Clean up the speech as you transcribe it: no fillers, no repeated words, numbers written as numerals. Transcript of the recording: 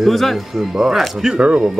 Who's that? It's a box. Rasputin. Terrible.